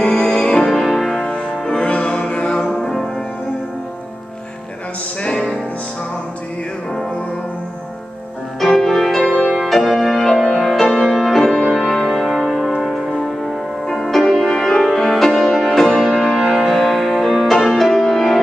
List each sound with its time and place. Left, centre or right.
0.0 s music: centre
0.7 s music: centre
5.2 s music: centre
8.5 s music: centre
12.1 s music: centre
16.4 s music: centre